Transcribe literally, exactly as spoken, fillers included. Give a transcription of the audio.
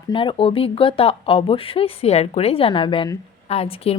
আপনার অভিজ্ঞতা অবশ্যই শেয়ার করে জানাবেন। আজকের।